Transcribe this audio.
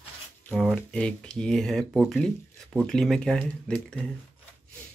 और एक ये है पोटली, इस पोटली में क्या है देखते हैं।